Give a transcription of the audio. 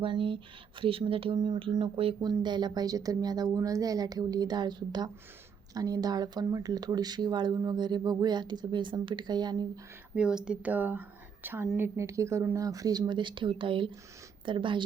आणि फ्रीजमध्ये ठेवून मी म्हटलं नको, एक ऊन द्यायला पाहिजे, तर मी आता ऊनच द्यायला ठेवली डाळसुद्धा. आणि डाळ पण म्हटलं थोडीशी वाळवून वगैरे बघूया, तिचं बेसन पीठ काही आणि व्यवस्थित छान नीटनेटकी करून फ्रीजमध्येच ठेवता येईल. तर भाजी.